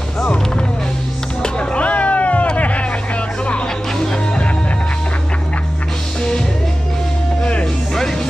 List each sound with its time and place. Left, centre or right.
1.4 s music: left
4.0 s music: centre
7.6 s music: centre